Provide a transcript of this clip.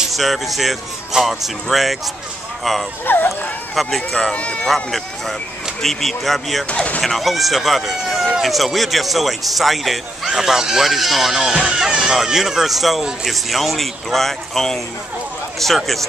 Services, Parks and Recs, Public Department of DPW, and a host of others. And so we're just so excited about what is going on. UniverSoul is the only black-owned circus.